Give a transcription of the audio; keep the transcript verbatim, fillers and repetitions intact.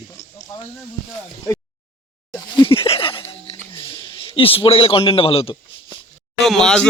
ইস, পড়ে গেলে কন্টেন্টটা ভালো হতো। মাছ।